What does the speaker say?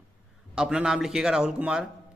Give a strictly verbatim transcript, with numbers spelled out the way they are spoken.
अपना नाम लिखिएगा राहुल कुमार।